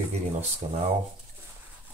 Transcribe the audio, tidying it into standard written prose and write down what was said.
Inscrever em nosso canal.